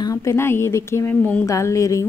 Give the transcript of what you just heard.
यहाँ पे ना ये देखिए मैं मूंग दाल ले रही हूँ।